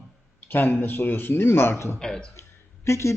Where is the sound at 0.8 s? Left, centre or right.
Left.